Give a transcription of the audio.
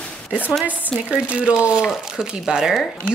This one is Snickerdoodle cookie butter. You